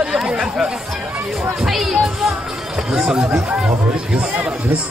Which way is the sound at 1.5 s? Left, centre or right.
Centre.